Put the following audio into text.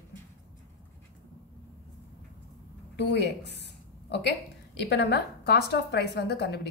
2x. Okay, இப்போ நம்ம cost of price வந்து கண்டுபிடிக்கணும்.